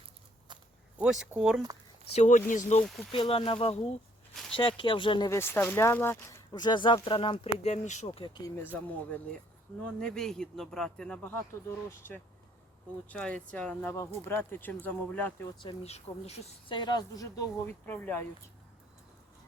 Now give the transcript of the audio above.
Ось корм. Сьогодні знов купила на вагу. Чек я вже не виставляла. Вже завтра нам прийде мішок, який ми замовили. Ну, невигідно брати, набагато дорожче. Получається, на вагу брати, чим замовляти оце мішком. Ну, щось цей раз дуже довго відправляють.